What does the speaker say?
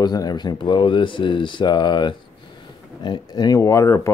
Everything below this is any water above.